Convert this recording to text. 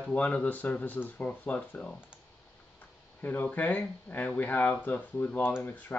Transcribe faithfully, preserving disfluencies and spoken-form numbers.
One of the surfaces for flood fill. Hit OK, and we have the fluid volume extraction.